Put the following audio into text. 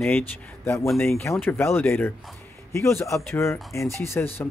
Age that when they encounter Validator, he goes up to her and she says